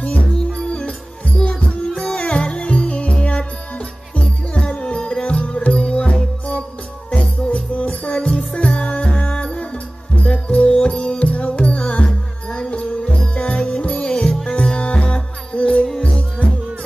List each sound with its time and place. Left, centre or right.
0.0 s music: left
1.9 s music: centre; by 3.4 s left
4.6 s music: left
14.2 s music: centre
14.8 s music: left